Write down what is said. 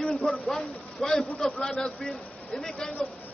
Even for 1 square foot of land has been any kind of.